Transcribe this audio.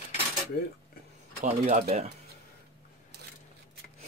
Can't leave that bit.